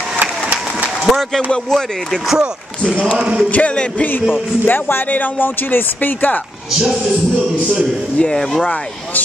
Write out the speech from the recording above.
Working with Woody, the crook, killing people. That's why they don't want you to speak up. Justice will be served. Yeah, right.